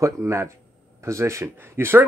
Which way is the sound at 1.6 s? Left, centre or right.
Right.